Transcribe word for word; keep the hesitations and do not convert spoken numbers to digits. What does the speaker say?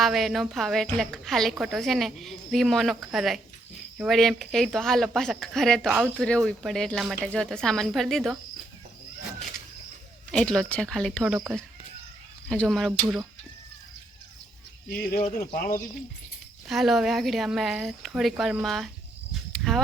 ફાવે ન ફાવે એટલે ખાલી ખોટો છે ને વીમો ન ખરાય. વળી એમ કે તો હાલો પાછા ઘરે તો આવતું રહેવું પડે, એટલા માટે જો તો સામાન ભરી દીધો. એટલો જ છે ખાલી થોડોક જ. આ જો મારો ભૂરો. એ રેવા દે ને, પાણો દીધી. હાલો હવે આગળ અમે થોડીક વારમાં.